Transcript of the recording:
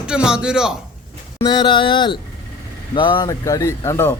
മധുരോ നേരായാൽ ഇതാണ് കടി കണ്ടോ.